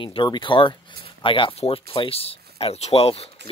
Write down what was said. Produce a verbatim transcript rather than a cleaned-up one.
Derby car. I got fourth place out of twelve.